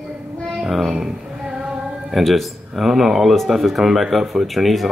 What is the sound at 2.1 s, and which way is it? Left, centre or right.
Speech, centre.